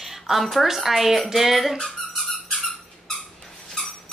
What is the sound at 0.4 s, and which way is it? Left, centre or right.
Speech, centre.